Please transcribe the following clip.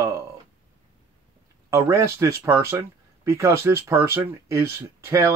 arrest this person because this person is